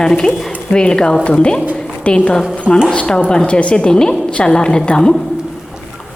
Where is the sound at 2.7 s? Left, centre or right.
Centre.